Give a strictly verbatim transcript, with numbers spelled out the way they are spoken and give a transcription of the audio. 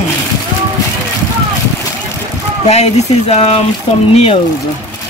Guys, this is um some nails.